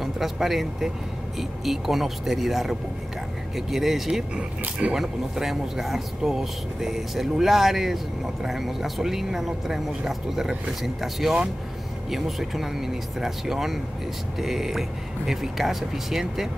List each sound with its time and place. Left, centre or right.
0.0 s speech: centre
4.4 s speech: centre
4.9 s speech: centre